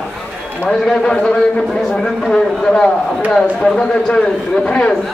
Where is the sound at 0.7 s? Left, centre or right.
Centre.